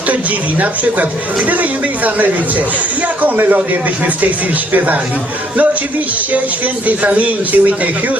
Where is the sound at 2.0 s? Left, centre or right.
Right.